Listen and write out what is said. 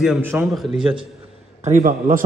Deuxième chambre اللي جات قريبه. La.